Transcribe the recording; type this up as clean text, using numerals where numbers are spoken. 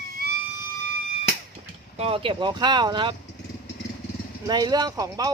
ก็เก็บคร่าวๆนะครับ ในเรื่องของเบ้า